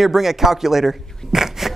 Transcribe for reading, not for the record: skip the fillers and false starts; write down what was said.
Bring a calculator.